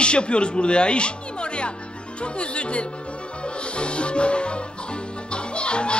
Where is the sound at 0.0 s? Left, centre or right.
Left.